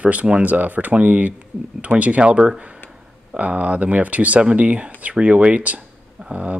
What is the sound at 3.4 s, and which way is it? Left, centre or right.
Speech, right.